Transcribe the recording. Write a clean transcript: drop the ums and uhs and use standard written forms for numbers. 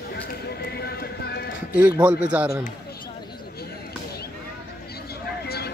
एक बॉल पे 4 रन।